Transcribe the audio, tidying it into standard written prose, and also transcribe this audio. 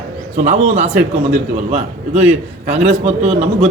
So ನಾವು ಒಂದು ಆಸೆ ಇಟ್ಕೊಂಡ್ ಬಂದಿರ್ತೀವಲ್ವಾ, ಇದು ಕಾಂಗ್ರೆಸ್ ಮತ್ತು ನಮಗೆ.